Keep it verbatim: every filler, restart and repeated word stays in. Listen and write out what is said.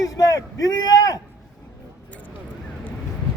Hizmet. Nereye?